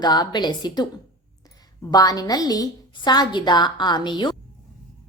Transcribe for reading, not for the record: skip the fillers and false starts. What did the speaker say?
ಬೆಳೆಸಿತು. ಬಾನಿನಲ್ಲಿ ಸಾಗಿದ ಆಮೆಯು.